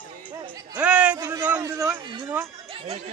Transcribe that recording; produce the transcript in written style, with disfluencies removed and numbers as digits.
ए, तुझे जावा, उंदे जावा, उंदे जावा.